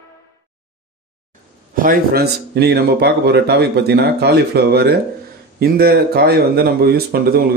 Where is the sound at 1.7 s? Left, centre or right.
Right.